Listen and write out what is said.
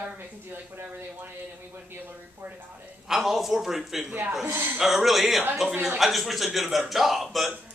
Government could do like whatever they wanted and we wouldn't be able to report about it. I'm all for freedom of the press. I really am. Don't get me wrong. I just wish they did a better job, but.